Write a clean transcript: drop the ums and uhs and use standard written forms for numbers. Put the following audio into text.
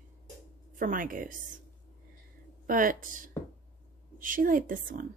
for my goose, but she laid this one.